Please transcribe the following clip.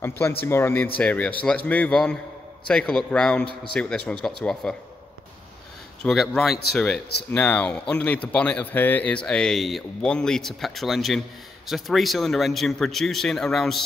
And plenty more on the interior. So let's move on, take a look round and see what this one's got to offer. So we'll get right to it. Now, underneath the bonnet of here is a 1 litre petrol engine. It's a 3-cylinder engine producing around